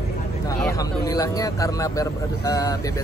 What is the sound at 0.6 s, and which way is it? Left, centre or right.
Speech, centre.